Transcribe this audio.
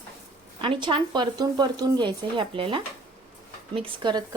आणि छान परतून परतून घ्यायचं हे आपल्याला मिक्स करत.